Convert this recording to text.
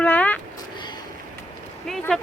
ระ นี่